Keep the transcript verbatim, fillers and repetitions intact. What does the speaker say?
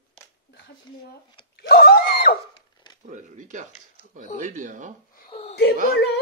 Grappe-noix. Oh, la jolie carte. Oh, elle brille bien. Hein. Des.